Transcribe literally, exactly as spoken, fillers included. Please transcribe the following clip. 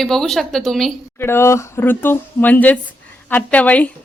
बघू शकता तुम्ही इकडं ऋतू म्हणजेच आत्याबाई.